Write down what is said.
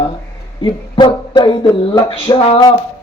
25 lakh.